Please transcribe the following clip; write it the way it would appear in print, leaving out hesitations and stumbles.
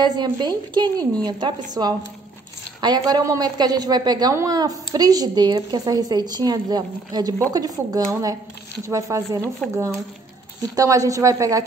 Colherzinha bem pequenininha, tá, pessoal? Aí agora é o momento que a gente vai pegar uma frigideira, porque essa receitinha é de boca de fogão, né? A gente vai fazer no fogão. Então a gente vai pegar